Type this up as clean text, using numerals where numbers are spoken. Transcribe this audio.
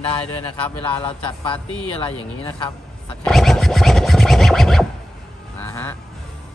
ได้ด้วยนะครับ เวลาเราจัดปาร์ตี้อะไรอย่างนี้นะครับสแกน นะฮะ